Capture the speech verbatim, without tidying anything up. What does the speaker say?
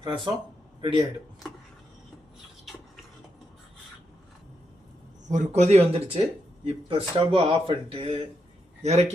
ரசம் ready ஆகிடும். ஒரு கொதி வந்துடுச்சு. இப்போ ஸ்டவ்வை ஆஃப் பண்ணிட்டு இறக்கி.